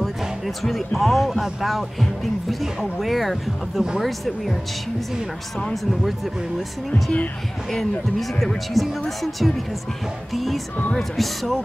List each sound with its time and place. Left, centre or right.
0.6 s speech: centre
6.9 s speech: left
8.8 s speech: centre